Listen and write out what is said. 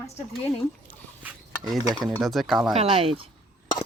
মাছটা ধুয়ে নেই। এই দেখেন, এটা হচ্ছে কালাই। কালাইর।